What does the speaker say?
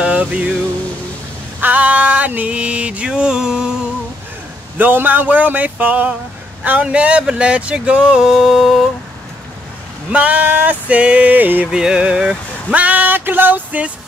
Love you. I need you. Though my world may fall, I'll never let you go. My savior, my closest.